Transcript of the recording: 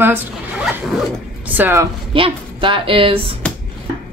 Most. So yeah, that is.